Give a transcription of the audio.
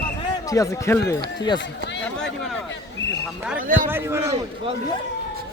ঠিক আছে, খেলবে, ঠিক আছে।